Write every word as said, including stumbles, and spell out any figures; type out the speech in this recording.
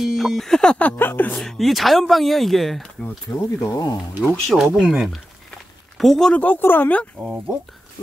이게 자연빵이에요, 이게. 야, 대박이다. 역시 어복맨. 복어를 거꾸로 하면? 어복?